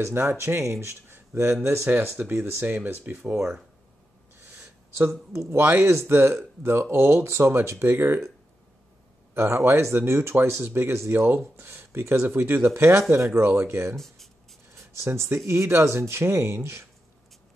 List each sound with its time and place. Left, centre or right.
0.0 s speech: right
2.4 s speech: right
3.2 s speech: centre
4.4 s a sound: right
5.3 s speech: right
9.3 s speech: right
13.9 s writing: centre
14.8 s speech: right